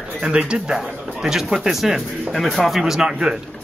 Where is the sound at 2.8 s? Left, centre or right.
Centre.